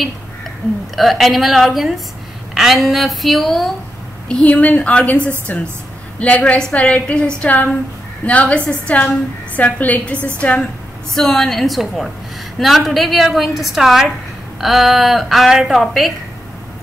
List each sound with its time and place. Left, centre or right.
0.9 s a woman's voice: centre
4.3 s a woman's voice: centre
11.1 s a woman's voice: centre